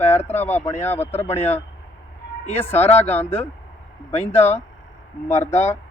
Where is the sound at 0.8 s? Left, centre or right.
Centre.